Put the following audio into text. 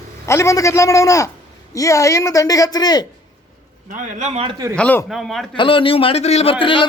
ಅಲ್ಲಿ ಬಂದು ಗದ್ದಲ ಮಾಡವನ. ಈ ಐನ್ ದಂಡಿಗೆ ಹಚ್ಚ್ರಿ. ನಾವೆಲ್ಲ ಮಾಡ್ತೀವ್ರಿ. ಹಲೋ. ನಾವು ಮಾಡ್ತೀವಿ. ಹಲೋ, ನೀವು ಮಾಡಿದ್ರಿ ಇಲ್ಲಿ ಬರ್ತಿರ್ಲಿಲ್ಲ.